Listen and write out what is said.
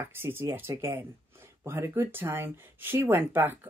Taxis yet again. We had a good time. She went back.